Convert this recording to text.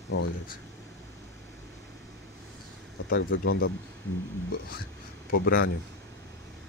O, jak. A tak wygląda po braniu.